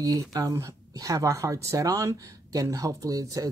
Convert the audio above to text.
We have our heart set on. Again, hopefully it's